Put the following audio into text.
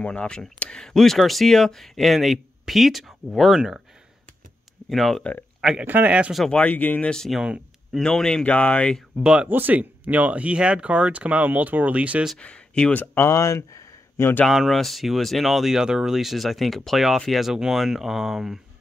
One option. Luis Garcia and a Pete Werner. You know, I kind of asked myself, why are you getting this? You know, no-name guy, but we'll see. You know, he had cards come out in multiple releases. He was on, you know, Donruss. He was in all the other releases. I think Playoff, he has a one.